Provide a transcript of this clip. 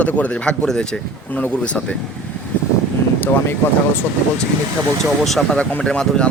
করে দিয়েছে, ভাগ করে দিয়েছে অন্যান্য গ্রুপের সাথে। তো আমি কথাগুলো সত্যি বলছি কি মিথ্যা বলছি অবশ্যই আপনারা কমেন্টের মাধ্যমে।